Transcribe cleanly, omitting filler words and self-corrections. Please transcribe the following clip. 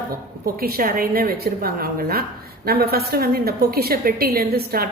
பொக்கிஷ அறைன்னு வச்சிருப்பாங்க அவங்கெல்லாம். நம்ம ஃபர்ஸ்ட் வந்து இந்த பொக்கிஷ பெட்டியிலேருந்து ஸ்டார்ட்.